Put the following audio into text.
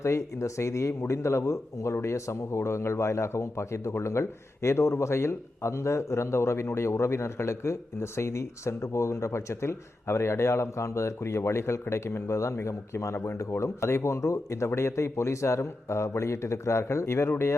இந்த செய்தியை முடிந்தளவு உங்களுடைய சமூக ஊடகங்கள் வாயிலாகவும் பகிர்ந்து கொள்ளுங்கள். ஏதோ ஒரு வகையில் அந்த இறந்த உறவினுடைய உறவினர்களுக்கு இந்த செய்தி சென்று போகின்ற பட்சத்தில் அவரை அடையாளம் காண்பதற்குரிய வழிகள் கிடைக்கும் என்பதுதான் மிக முக்கியமான வேண்டுகோளும். அதேபோன்று இந்த விடயத்தை போலீசாரும் வெளியிட்டிருக்கிறார்கள். இவருடைய